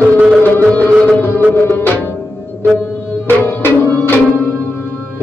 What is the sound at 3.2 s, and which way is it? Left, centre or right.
Music, left.